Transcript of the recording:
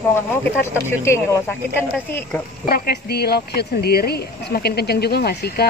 Mau nggak mau kita harus tetap syuting, kalau sakit kan pasti. Prokes di Lokshoot sendiri semakin kencang juga nggak sih, Kak?